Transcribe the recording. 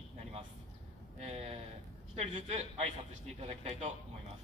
なります。一人ずつ挨拶していただきたいと思います。